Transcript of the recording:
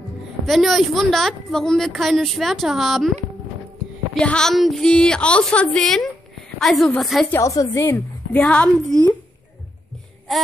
Wenn ihr euch wundert, warum wir keine Schwerter haben, wir haben sie aus Versehen. Also, was heißt hier aus Versehen? Wir haben sie.